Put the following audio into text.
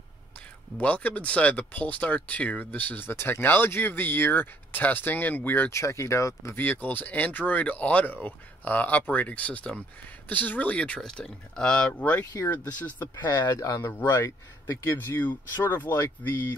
Welcome inside the Polestar 2. This is the Technology of the Year testing, and we are checking out the vehicle's Android Auto operating system. This is really interesting. Right here, this is the pad on the right that gives you sort of like the